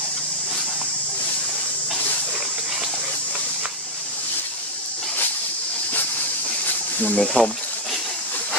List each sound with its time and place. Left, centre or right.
7.2 s speech: centre